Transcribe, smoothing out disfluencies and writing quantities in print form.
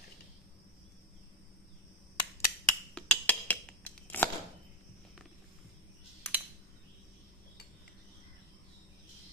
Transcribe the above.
(no speech)